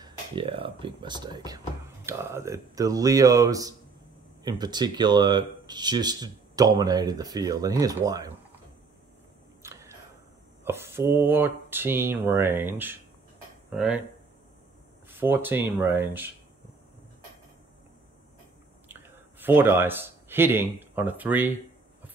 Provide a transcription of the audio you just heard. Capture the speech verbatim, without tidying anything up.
Yeah, big mistake. Uh, the, the Leos in particular just dominated the field, and here's why. A fourteen range, right? fourteen range, four dice, hitting on a three, a